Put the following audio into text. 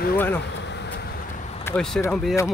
Y bueno, hoy será un video.